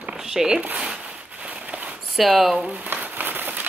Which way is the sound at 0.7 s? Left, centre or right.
Right.